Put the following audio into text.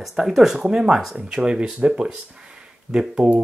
Tá? Heitor, se eu comer mais, a gente vai ver isso depois.